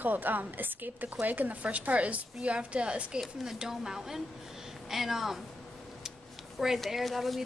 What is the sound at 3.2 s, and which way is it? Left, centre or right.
Speech, centre.